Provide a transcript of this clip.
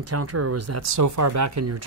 Encounter, or was that so far back in your